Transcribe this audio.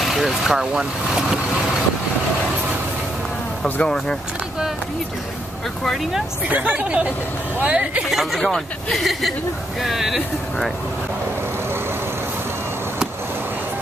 Here's car one. How's it going here? Pretty good. What are you doing? Recording us? Yeah. What? How's it going? Good. All right.